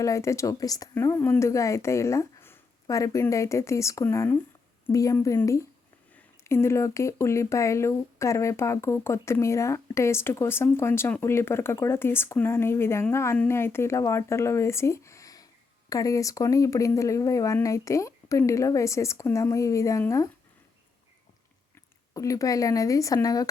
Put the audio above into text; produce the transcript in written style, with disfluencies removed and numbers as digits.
అయితే చూపిస్తాను. ముందుగా అయితే ఇలా వరిపిండి అయితే తీసుకున్నాను, బియ్యం పిండి. ఇందులోకి ఉల్లిపాయలు, కరివేపాకు, కొత్తిమీర, టేస్ట్ కోసం కొంచెం ఉల్లి పొరక కూడా తీసుకున్నాను. ఈ విధంగా అన్నీ అయితే ఇలా వాటర్లో వేసి కడిగేసుకొని ఇప్పుడు ఇందులో ఇవన్నీ అయితే పిండిలో వేసేసుకుందాము. ఈ విధంగా ఉల్లిపాయలు అనేది సన్నగా.